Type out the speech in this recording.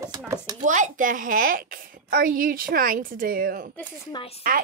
This is my seat. What the heck are you trying to do? This is my seat.